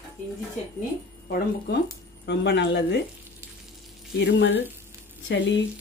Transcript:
இஞ்சி சட்னி உடம்புக்கும் ரொம்ப நல்லது. இருமல், சளி.